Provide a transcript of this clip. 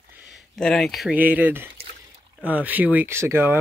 that I created a few weeks ago.